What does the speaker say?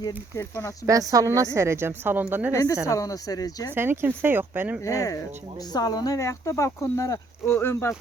Yerini telefon açın. Ben salona sereceğim. Salonda neresi Ben de serem? salona sereceğim. Senin kimse yok. Benim He, evet, içinde. salona veyahut da balkonlara. O ön balkon.